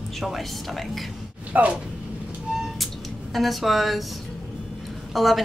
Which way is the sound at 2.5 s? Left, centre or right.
Centre.